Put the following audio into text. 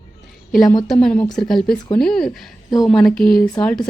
ఇలా మొత్తం మనం ఒకసారి కలిపేసుకొని, సో మనకి సాల్ట్.